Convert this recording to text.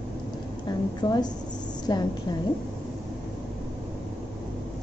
and draw a slant line.